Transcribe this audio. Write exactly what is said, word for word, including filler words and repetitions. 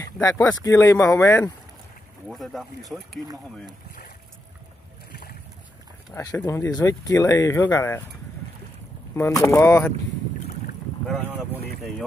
Dá quantos quilos aí, mais ou menos? O outro dá uns dezoito quilos, mais ou menos. Acho de uns dezoito quilos aí, viu, galera? Mano do Lorde. Garanhona bonita aí, ó.